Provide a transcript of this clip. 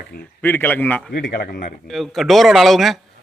வீடு கிழக்கும்னா. வீடு கிழக்கம்னா இருக்குங்க. டோரோட அளவுங்க?